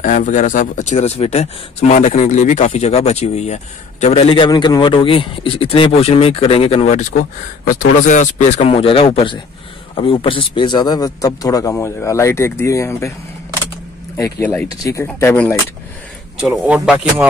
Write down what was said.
Amp वगैरह सब अच्छी तरह से फिट है। सामान रखने के लिए भी काफी जगह बची हुई है। जब rally cabin convert होगी, इतने पोर्शन में ही करेंगे कन्वर्ट इसको, बस थोड़ा सा स्पेस कम हो जाएगा ऊपर से। अभी ऊपर से स्पेस ज्यादा है, बस तब थोड़ा कम हो जाएगा। लाइट एक दी है यहाँ पे, एक ये लाइट, ठीक है, कैबिन लाइट। चलो और बाकी हम।